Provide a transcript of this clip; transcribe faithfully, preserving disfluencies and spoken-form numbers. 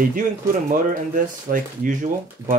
They do include a motor in this, like usual, but